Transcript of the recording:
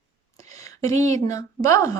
Рідна, багата.